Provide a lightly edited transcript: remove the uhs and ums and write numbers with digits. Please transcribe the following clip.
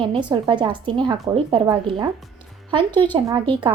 ಎಣ್ಣೆ ಸ್ವಲ್ಪ ಜಾಸ್ತಿನೇ ಹಾಕ್ಕೊಳ್ಳಿ, ಪರವಾಗಿಲ್ಲ. ಹಂಚು ಚೆನ್ನಾಗಿ.